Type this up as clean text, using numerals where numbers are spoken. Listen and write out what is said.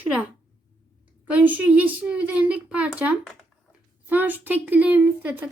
Şura. Bakın şu yeşilin üzerindeki parçam. Sonra şu teklilerimizi de.